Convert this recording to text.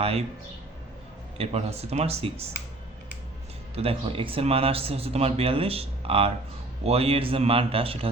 5, এরপর হচ্ছে তোমার 6। তো দেখো, এক্সের মান আসছে হচ্ছে তোমার 42, আর ওয়াই এর যে মানটা সেটা।